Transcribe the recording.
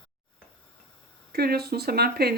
Görüyorsunuz hemen peynir.